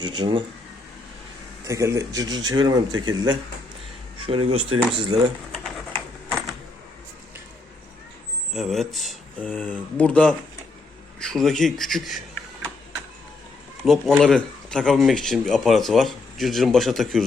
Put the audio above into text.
Cırcırını. Tek elle cırcır çeviremem tek elle. Şöyle göstereyim sizlere. Evet. Burada şuradaki küçük lokmaları takabilmek için bir aparatı var. Cırcırın başına takıyoruz.